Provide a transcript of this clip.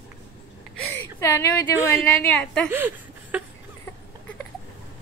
सामने मुझे बोलना नहीं आता।